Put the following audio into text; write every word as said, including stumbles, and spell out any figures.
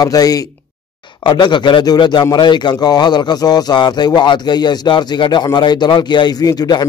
Qabtay. Dhanka kale, dowladda Maraykanka oo hadal ka soo saartay wacadka iyo isdhaarsiga dhex maray dalalkii ay fiintu dhex.